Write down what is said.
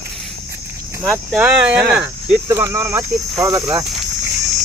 ಮತ್ತ ಏನ? ಇತ್ತು ಬಂದವನು ಮತ್ತೆ ಇತ್ತು ಹೊಳ್ಬೇಕಲ್ಲ.